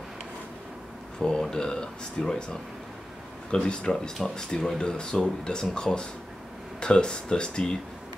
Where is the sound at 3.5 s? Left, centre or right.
Left.